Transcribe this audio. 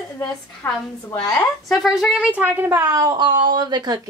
This comes with. So first we're going to be talking about all of the cookies.